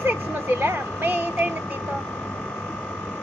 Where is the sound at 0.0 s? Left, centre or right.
Right.